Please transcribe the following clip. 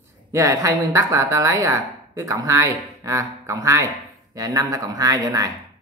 Như vậy thay nguyên tắc là ta lấy là cái cộng 2, cộng 2, 5 ta cộng 2 chỗ này.